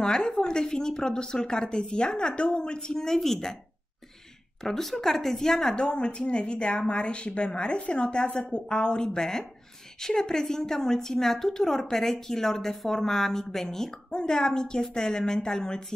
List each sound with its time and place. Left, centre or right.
0.0 s a woman's voice: centre
4.6 s a woman's voice: centre
5.8 s a woman's voice: left